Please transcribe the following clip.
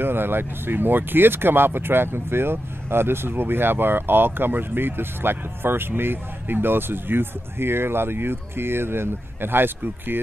And I'd like to see more kids come out for track and field. This is where we have our all-comers meet. This is like the first meet. You can notice there's youth here, a lot of youth kids and high school kids.